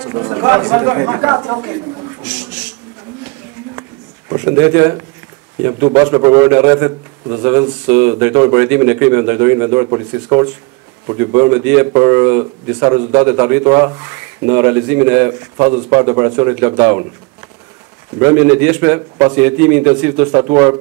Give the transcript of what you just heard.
Përshëndetje, jam këtu bashkë me prokurorin e rrethit dhe zëvendës drejtorin për hetimin e krimeve në Drejtorinë Vendore të Policisë Korçë, për t'ju bërë me dije për disa rezultate të arritura në realizimin e fazës së parë të operacionit Lockdown. Mbrëmjen e djeshme, pas një hetimi intensiv të startuar.